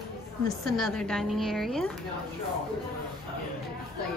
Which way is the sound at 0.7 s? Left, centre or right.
Centre.